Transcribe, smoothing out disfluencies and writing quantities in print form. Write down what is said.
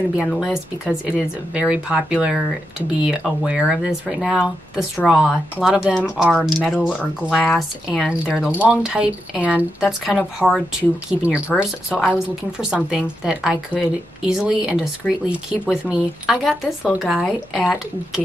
Going to be on the list because it is very popular to be aware of this right now. The straw. A lot of them are metal or glass and they're the long type, and that's kind of hard to keep in your purse. So I was looking for something that I could easily and discreetly keep with me. I got this little guy at